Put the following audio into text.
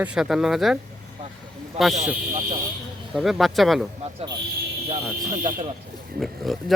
57,500। তবে বাচ্চা ভালো। বাচ্চা ভালো, জাতের বাচ্চা।